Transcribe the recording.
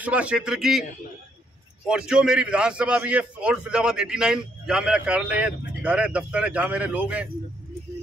लोकसभा क्षेत्र की और जो मेरी विधानसभा भी है ओल्ड फरीदाबाद 89, जहां मेरा कार्यालय है, घर है, दफ्तर है, जहां मेरे लोग हैं।